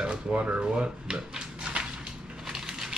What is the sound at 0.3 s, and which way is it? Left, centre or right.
Speech, right.